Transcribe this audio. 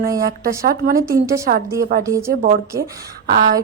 এই একটা শার্ট, মানে তিনটে শার্ট দিয়ে পাঠিয়েছে বরকে। আর।